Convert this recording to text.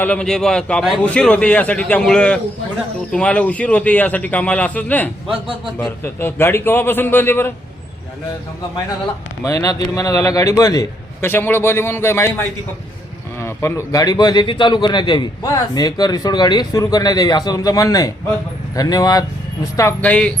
म्हणजे बा कामावर उशीर होते यासाठी, त्यामुळं तुम्हाला उशीर होते यासाठी कामाला, असंच ना? बस बस बस. बरं, तर गाडी केव्हापासून बंद आहे बरं? झालं समजा महिना झाला. महिना दीड महिना झाला गाडी बंद आहे. कशामुळे बंद आहे म्हणून काय माहिती? माहिती फक्त. पण गाडी बंद आहे, ती चालू करण्यात यावी. बस. मेहकर रिसोड गाडी सुरू करण्यात यावी असं तुमचं म्हणणं आहे. बस बस. धन्यवाद. मुस्ताक गाई.